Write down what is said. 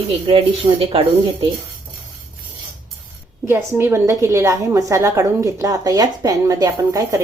वेगळ्या डिशमध्ये काढून घेते. गॅस मी बंद केलेला आहे. मसाला काढून घेतला. आता याच पॅनमध्ये आपण काय करायचं?